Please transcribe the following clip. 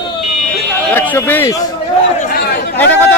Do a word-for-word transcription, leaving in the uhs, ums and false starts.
একশো বিশ। এটা কত?